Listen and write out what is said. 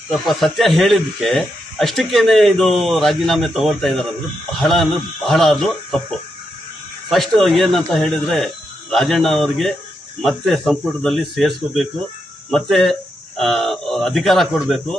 ಸ್ವಲ್ಪ ಸತ್ಯ ಹೇಳಿದ್ದಕ್ಕೆ ಅಷ್ಟಕ್ಕೇನೆ ಇದು ರಾಜೀನಾಮೆ ತಗೊಳ್ತಾ ಇದ್ದಾರೆ ಅಂದರೆ ಬಹಳ ಅಂದರೆ ಬಹಳ ಅದು ತಪ್ಪು. ಫಸ್ಟ್ ಏನಂತ ಹೇಳಿದರೆ, ರಾಜಣ್ಣ ಅವರಿಗೆ ಮತ್ತೆ ಸಂಪುಟದಲ್ಲಿ ಸೇರಿಸ್ಕೋಬೇಕು, ಮತ್ತೆ ಅಧಿಕಾರ ಕೊಡಬೇಕು.